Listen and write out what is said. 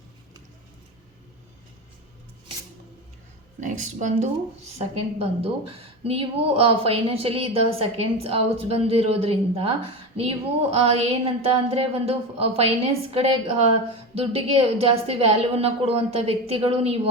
Next ಬಂದು second ಬಂದು ನೀವು financially the second house ಬಂದಿರೋದ್ರಿಂದ ನೀವು ಏನಂತ ಅಂದರೆ ಒಂದು ಫೈನಾನ್ಸ್ ಕಡೆ ದುಡ್ಡಿಗೆ ಜಾಸ್ತಿ ವ್ಯಾಲ್ಯೂವನ್ನು ಕೊಡುವಂಥ ವ್ಯಕ್ತಿಗಳು ನೀವು.